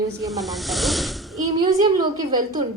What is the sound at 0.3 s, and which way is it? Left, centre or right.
Speech, centre.